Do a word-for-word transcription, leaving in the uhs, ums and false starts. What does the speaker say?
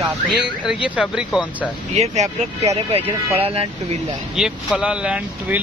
ये ये फैब्रिक कौन सा है? ये फैब्रिक प्यारे भाईजान फलालैंड ट्विल है। ये फलालैंड ट्विल।